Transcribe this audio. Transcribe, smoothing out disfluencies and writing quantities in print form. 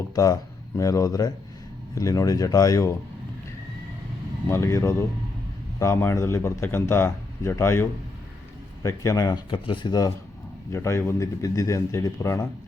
ಹೋಗ್ತಾ ಮೇಲೆ ಹೋದರೆ ಇಲ್ಲಿ ನೋಡಿ ಜಟಾಯು ಮಲಗಿರೋದು. ರಾಮಾಯಣದಲ್ಲಿ ಬರ್ತಕ್ಕಂಥ ಜಟಾಯು, ರೆಕ್ಕೆನ ಕತ್ತರಿಸಿದ ಜಟಾಯು ಬಂದು ಬಿದ್ದಿದೆ ಅಂತೇಳಿ ಪುರಾಣ.